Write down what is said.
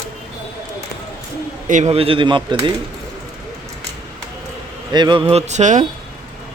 এইভাবে যদি মাপটা দিই, এইভাবে হচ্ছে।